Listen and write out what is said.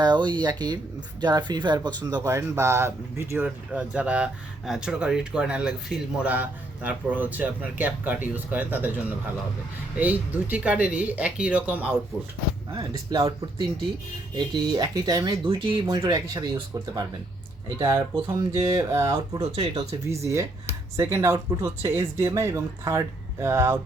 ওই একই, যারা ফ্রি ফায়ার পছন্দ করেন বা ভিডিও যারা ছোটোখাটো এডিট করেন, লাইক ফিল্মোরা, তারপর হচ্ছে আপনার ক্যাপকাট ইউজ করেন, তাদের জন্য ভালো হবে। এই দুইটি কার্ডেরই একই রকম আউটপুট, হ্যাঁ, ডিসপ্লে আউটপুট তিনটি। এটি একই টাইমে দুইটি মনিটর একই সাথে ইউজ করতে পারবেন। এটার প্রথম যে আউটপুট হচ্ছে এটা হচ্ছে VGA, second output হচ্ছে এইচডিএমআই এবং থার্ড।